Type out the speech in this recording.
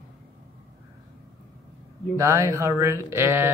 900.